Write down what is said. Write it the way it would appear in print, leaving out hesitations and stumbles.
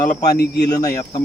पाणी गेलं नाही आता.